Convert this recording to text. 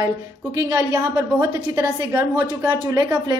Cooking oil यहाँ पर बहुत अच्छी तरह से गर्म हो चुका है। चूल्हे का फ्लेम।